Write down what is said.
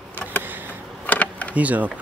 These are